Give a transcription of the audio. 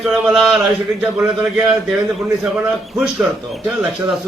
मला राजू शेट्टींच्या बोलण्यात आलं की देवेंद्र फडणवीस साहेबांना खुश करतो. लक्षात असू.